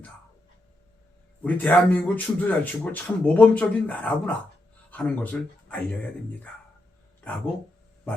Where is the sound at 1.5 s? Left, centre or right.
Centre.